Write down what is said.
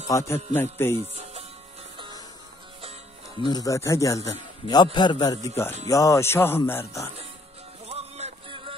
Kat etmekteyiz. Mürvete geldim. Ya Perverdigar, ya Şah-ı Merdan.